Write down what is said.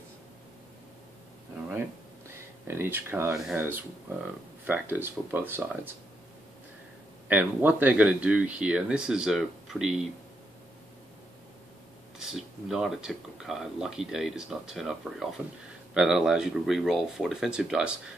All right, and each card has factors for both sides. And what they're going to do here, and this is not a typical card. Lucky Day does not turn up very often, but that allows you to re-roll 4 defensive dice.